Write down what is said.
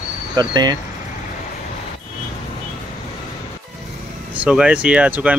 करते हैं। So guys ये आ चुका है।